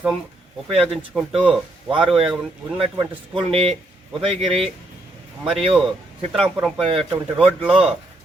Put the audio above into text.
ఉపయోగించుకుంటూ వారు ఉన్నటువంటి స్కూల్ని ఉదయగిరి మరియు సీతారాంపురం పోయేటువంటి రోడ్లో.